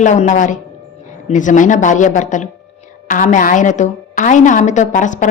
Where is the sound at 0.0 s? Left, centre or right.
Left.